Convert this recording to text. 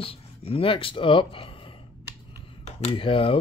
Next up, we have